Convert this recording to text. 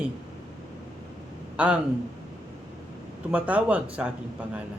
Ang tumatawag sa aking pangalan.